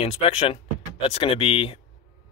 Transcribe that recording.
Inspection, that's going to be